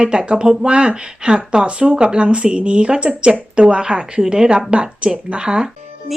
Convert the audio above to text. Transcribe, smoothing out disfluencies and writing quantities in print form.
แต่ก็พบว่าหากต่อสู้กับรังสีนี้ก็จะเจ็บตัวค่ะ คือได้รับบาดเจ็บนะคะ